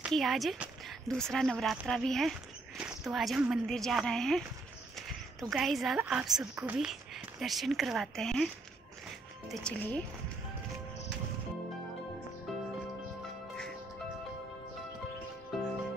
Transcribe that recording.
कि आज दूसरा नवरात्रा भी है, तो आज हम मंदिर जा रहे हैं। तो गाइस आप सबको भी दर्शन करवाते हैं, तो चलिए।